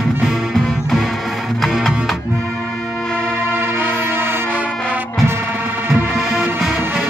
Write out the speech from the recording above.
(no speech)